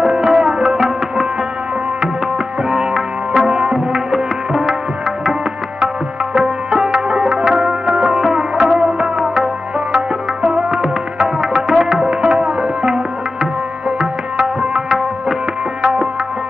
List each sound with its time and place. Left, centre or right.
0.0 s tabla: right
2.7 s tabla: right
6.3 s music: right
10.8 s music: right
15.8 s music: right